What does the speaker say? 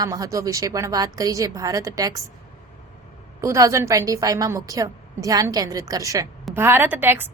મહત્વ વિશે પણ વાત કરી, જે ભારત ટેક્સ 2025માં મુખ્ય ધ્યાન કેન્દ્રિત કરશે. ભારત ટેક્સ.